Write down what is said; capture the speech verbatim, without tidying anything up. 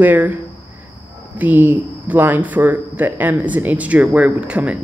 Where the line for that m is an integer, where it would come in.